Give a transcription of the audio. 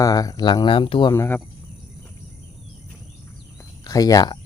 หลังน้ำท่วมนะครับ ขยะ